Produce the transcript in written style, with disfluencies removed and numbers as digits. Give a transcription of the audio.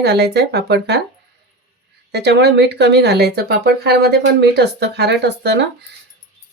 घालायचं आहे पापडखार, त्याच्यामुळे मीठ कमी घालायचं. पापडखारमध्ये पण मीठ असतं, खारट असतं ना.